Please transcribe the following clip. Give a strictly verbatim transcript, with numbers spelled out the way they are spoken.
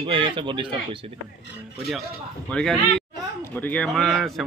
আহি আছে, বৰ ডিষ্টাৰ্ব কৰিছে দেই। কৈ দিয়ক। গতিকে আজি গতিকে আমাৰ।